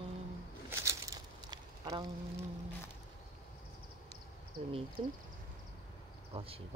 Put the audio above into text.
あらん。ふみふみ。ゴシ。